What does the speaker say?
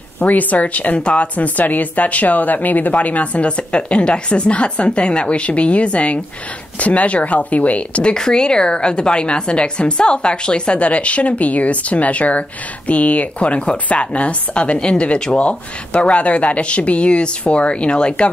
Research and thoughts and studies that show that maybe the body mass index is not something that we should be using to measure healthy weight. The creator of the body mass index himself actually said that it shouldn't be used to measure the quote unquote fatness of an individual, but rather that it should be used for, like